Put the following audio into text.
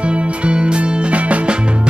(no speech)